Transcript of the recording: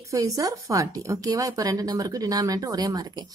5 are 40. ஓகேவா? இப்போ ரெண்டு நம்பருக்கு டினாமினேட்டர் ஒரே மாதிரி இருக்கு.